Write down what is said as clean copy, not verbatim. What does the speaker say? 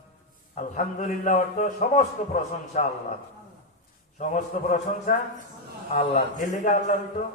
আলহামদুলিল্লাহ অর্থ সমস্ত প্রশংসা আল্লাহ, সমস্ত প্রশংসা আল্লাহ। কে লেগে আল্লাহ হইতো?